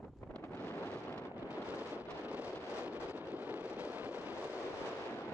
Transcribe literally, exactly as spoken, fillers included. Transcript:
(no speech)